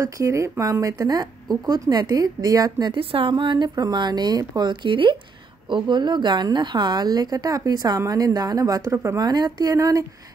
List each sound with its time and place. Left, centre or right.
0.0 s a woman's voice: right
2.9 s speech: right
5.7 s a woman's voice: right
8.9 s speech: right
9.2 s a woman's voice: right
9.8 s speech: right